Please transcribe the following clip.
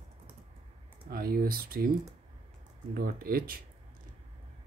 iostream.h.